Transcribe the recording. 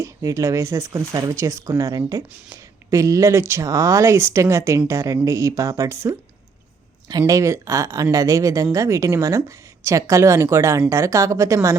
వీటిలో వేసేసుకుని సర్వ్ చేసుకున్నారంటే పిల్లలు చాలా ఇష్టంగా తింటారండి ఈ పాపడ్స్. అండ్ అదేవిధంగా వీటిని మనం చెక్కలు అని కూడా అంటారు. కాకపోతే మనం